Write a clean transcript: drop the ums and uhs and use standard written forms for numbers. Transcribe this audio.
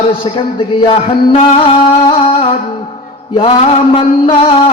সেখান থেকে ইয়া হান্নান ইয়া মান্নান।